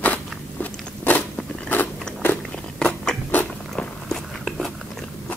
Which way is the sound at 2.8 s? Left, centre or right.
Centre.